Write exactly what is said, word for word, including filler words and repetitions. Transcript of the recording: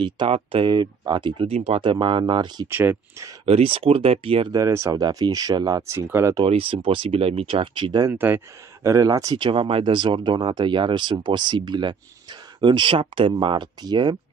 Atitudini poate mai anarhice, riscuri de pierdere sau de a fi înșelați, în călătorii sunt posibile mici accidente, relații ceva mai dezordonate iarăși sunt posibile. În șapte martie,